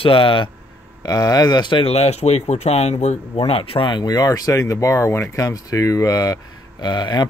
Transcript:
As I stated last week, we're not trying, we are setting the bar when it comes to